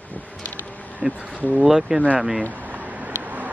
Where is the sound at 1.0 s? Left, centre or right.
Centre.